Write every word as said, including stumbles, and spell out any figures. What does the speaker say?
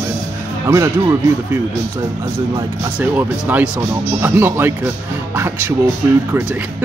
I mean, I do review the food, and so, as in like, I say, oh, if it's nice or not, but I'm not like an actual food critic.